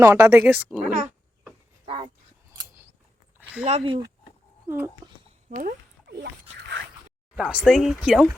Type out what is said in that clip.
9টা থেকে school. Love you. রাস্তায় গিয়ে কিরকম।